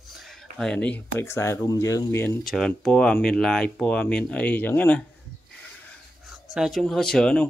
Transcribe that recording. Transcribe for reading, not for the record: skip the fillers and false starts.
ហើយអានេះប្រភេទខ្សែរុំយើងមានច្រើនពណ៌មានឡាយពណ៌មានអីអញ្ចឹងណាខ្សែជុំខច្រើន។